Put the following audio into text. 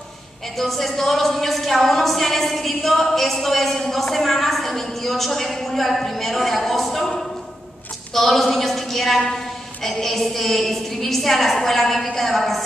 Entonces, todos los niños que aún no se han inscrito, esto es en 2 semanas, el 28 de julio al 1 de agosto. Todos los niños que quieran inscribirse a la Escuela Bíblica de Vacaciones.